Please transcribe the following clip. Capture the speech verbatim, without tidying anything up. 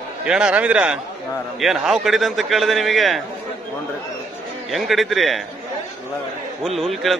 ಏನಣ್ಣ ಆರಾಮಿದ್ರಾ? ಏನ್ ಹಾವು ಕಡಿದಂತ ಕೇಳಿದೆ ನಿಮಗೆ, ಹೆಂಗ್ ಕಡಿತ್ರಿ? ಹುಲ್ ಹುಲ್ ಕೇಳಕ್.